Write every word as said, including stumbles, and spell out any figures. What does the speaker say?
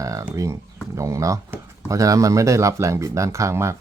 วิ่งลงเนาะ เพราะฉะนั้นมันไม่ได้รับแรงบิดด้านข้างมาก